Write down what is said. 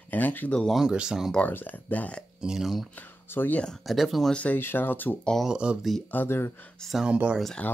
And actually the longer soundbars at that, you know. So yeah, I definitely want to say shout out to all of the other soundbars out.